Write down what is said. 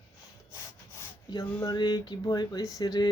ইয়াল্লা রে, কি ভয় পাইছে রে।